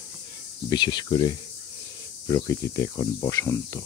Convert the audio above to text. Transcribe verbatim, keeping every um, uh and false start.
বিশেষ করে প্রকৃতিতে এখন বসন্ত।